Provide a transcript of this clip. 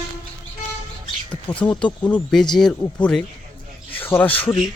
তো প্রথমত কোনো বেজের উপরে সরাসরি।